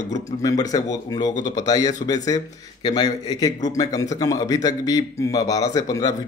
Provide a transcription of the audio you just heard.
Group members है वो उन लोगों को तो पता ही है सुबह से कि मैं एक एक ग्रुप में कम से कम अभी तक भी 12 से 15।